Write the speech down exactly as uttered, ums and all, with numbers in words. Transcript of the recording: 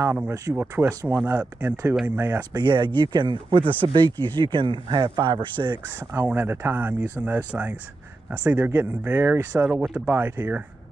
On them because you will twist one up into a mess. But yeah, you can, with the sabikis, you can have five or six on at a time using those things. I see they're getting very subtle with the bite here.